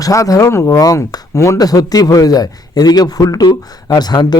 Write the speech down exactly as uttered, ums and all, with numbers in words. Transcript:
অসাধারণ রং, মনটা সত্যিই ভরে যায়। এদিকে ফুলটু আর শান্ত।